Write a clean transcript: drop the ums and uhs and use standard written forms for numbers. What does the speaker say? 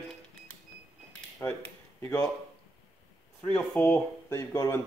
Right, you got 3 or 4 that you've got to